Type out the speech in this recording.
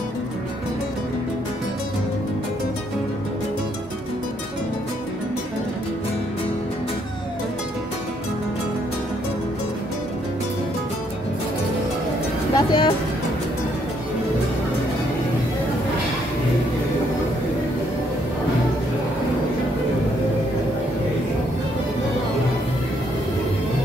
Gracias.